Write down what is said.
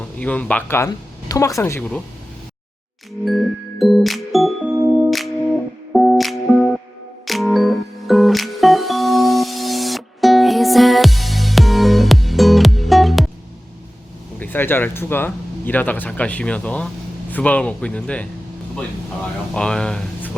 이건 막간 토막상식으로. He said. 우리 쌀자랄 2가 일하다가 잠깐 쉬면서 수박을 먹고 있는데 수박이 달아요. 아, 수박.